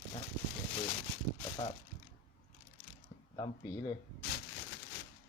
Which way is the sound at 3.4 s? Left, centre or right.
Centre.